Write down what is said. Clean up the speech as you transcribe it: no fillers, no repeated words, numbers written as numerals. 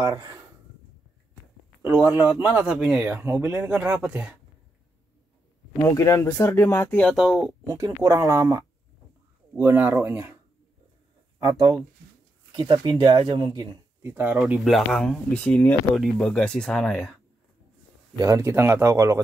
Keluar lewat mana tapinya ya? Mobil ini kan rapat ya. Kemungkinan besar dia mati atau mungkin kurang lama gua naroknya. Atau kita pindah aja mungkin, ditaruh di belakang di sini atau di bagasi sana ya. Ya kan kita nggak tahu kalau.